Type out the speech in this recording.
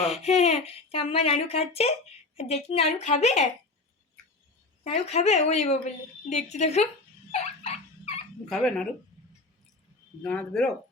হ্যাঁ, ঠাম্মা নাড়ু খাচ্ছে, আর দেখি নাড়ু খাবে, নাড়ু খাবে, ওই বলে দেখছি, দেখো। খাবে নাড়ু? দাঁত বেরো।